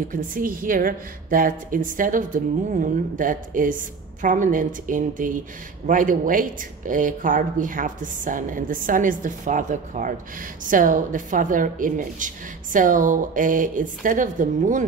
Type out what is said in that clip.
You can see here that instead of the moon that is prominent in the Rider-Waite card, we have the sun, and the sun is the father card, so the father image. So instead of the moon